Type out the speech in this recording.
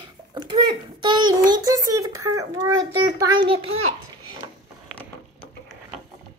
But they need to see the part where they're buying a pet.